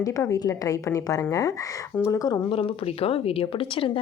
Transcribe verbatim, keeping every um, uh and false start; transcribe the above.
கண்டிப்பாக வீட்டில் ட்ரை பண்ணி பாருங்கள், உங்களுக்கும் ரொம்ப ரொம்ப பிடிக்கும். வீடியோ பிடிச்சிருந்தா.